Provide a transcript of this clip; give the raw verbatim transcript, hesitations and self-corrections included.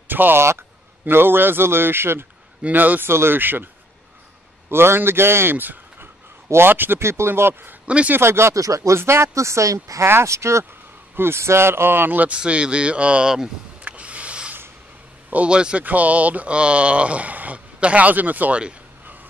Talk, no resolution, no solution. Learn the games. Watch the people involved. Let me see if I've got this right. Was that the same pastor who sat on, let's see, the, um, oh, what is it called? Uh, the Housing Authority.